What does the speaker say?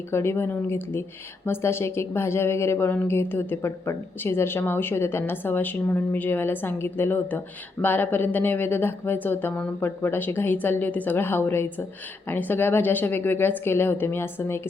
कढी बनवून घेतली. मस्त अशा एक एक भाज्या वगैरे बनवून घेत होते पटपट. शेजारच्या मावशी होत्या, त्यांना सवाशीण म्हणून मी जेवायला सांगितलेलं होतं. 12पर्यंत नैवेद्य दाखवायचं होतं, म्हणून पटपट अशी घाई चालली होती, सगळं आवरायचं. आणि सगळ्या भाज्या अशा वेगवेगळ्याच केल्या होत्या मी, असं नाही की.